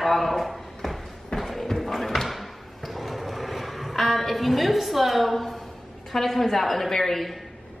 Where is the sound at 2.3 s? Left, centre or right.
Centre.